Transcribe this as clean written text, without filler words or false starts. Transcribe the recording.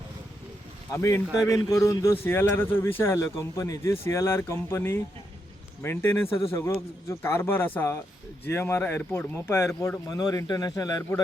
आमी इंटरवीन करून जो CLRचो विशय आसलो, कंपनी जी CLR company मेंटेनन्साचो सगळो जो कारभार आसा GMR airport, Mopa airport, Manohar international airport.